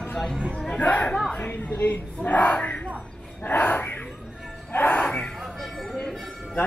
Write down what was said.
Viel drin.